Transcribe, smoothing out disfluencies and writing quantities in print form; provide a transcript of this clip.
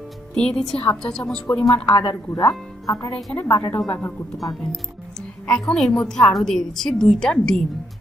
দিয়ে দিচ্ছি হাফ চা চামচ পরিমাণ আদার গুঁড়া। আপনারা এখানে বাটাটাও ব্যবহার করতে পারবেন। এখন এর মধ্যে আরও দিয়ে দিচ্ছি 2টা ডিম।